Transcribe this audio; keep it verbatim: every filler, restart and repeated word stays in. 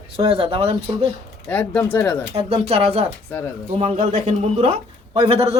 ছয় হাজার। দামাদাম চলবে? একদম চার হাজার। একদম চার হাজার। চার হাজার। তো মাঙ্গাল দেখেন বন্ধুরা, কয় ফেদার?